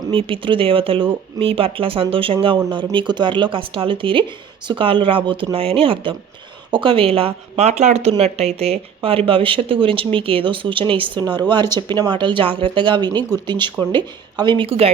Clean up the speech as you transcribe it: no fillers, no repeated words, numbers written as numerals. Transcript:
మీ పితృదేవతలు మీ పట్ల సంతోషంగా ఉన్నారు. మీకు త్వరలో కష్టాలు తీరి సుఖాలు రాబోతున్నాయని అర్థం. ఒకవేళ మాట్లాడుతున్నట్టయితే వారి భవిష్యత్తు గురించి మీకు ఏదో సూచన ఇస్తున్నారు. వారు చెప్పిన మాటలు జాగ్రత్తగా విని గుర్తుంచుకోండి. అవి మీకు.